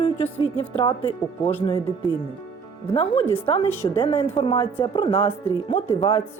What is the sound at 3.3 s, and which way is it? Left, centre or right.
Speech, left.